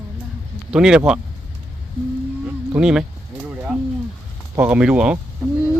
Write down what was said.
ตรงนี้เลยพ่อ ตรงนี้ไหม ไม่รู้แล้ว พ่อก็ไม่รู้เอา นี่